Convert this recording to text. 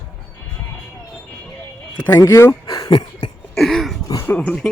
তো thank you.